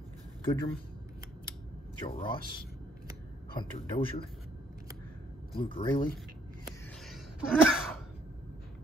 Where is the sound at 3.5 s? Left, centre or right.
Centre.